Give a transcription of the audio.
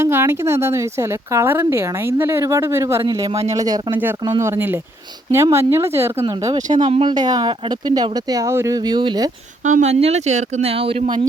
ഞാൻ കാണിക്കുന്നത് എന്താണെന്ന് ചോദിച്ചാൽ കളറിന്റെയാണ്. ഇന്നലെ ഒരുപാട് പേര് പറഞ്ഞില്ലേ മഞ്ഞൾ ചേർക്കണം ചേർക്കണമെന്ന് പറഞ്ഞില്ലേ. ഞാൻ മഞ്ഞൾ ചേർക്കുന്നുണ്ട്. പക്ഷേ നമ്മളുടെ ആ അടുപ്പിന്റെ അവിടുത്തെ ആ ഒരു വ്യൂവിൽ ആ മഞ്ഞൾ ചേർക്കുന്ന ആ ഒരു മഞ്ഞ.